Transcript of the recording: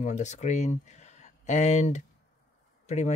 On the screen, and pretty much.